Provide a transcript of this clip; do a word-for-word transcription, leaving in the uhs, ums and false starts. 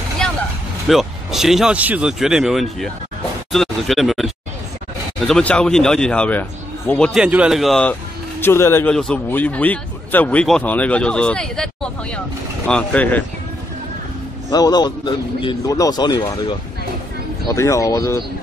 一样的。没有，形象气质绝对没问题，真的是绝对没问题。那咱们加个微信了解一下呗。我我店就在那个，就在那个就是五一五一在五一广场那个就是。我现在也在我朋友。啊，可以可以。那我那我那你我那我扫你吧这个。哦，等一下啊，我这。